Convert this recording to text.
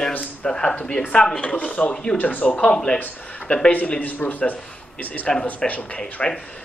That had to be examined was so huge and so complex that basically this proves that it's kind of a special case, right?